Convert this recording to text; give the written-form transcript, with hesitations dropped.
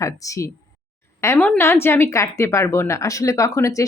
খাচ্ছি। এমন না যে আমি কাটতে পারবো না, আসলে কখনো।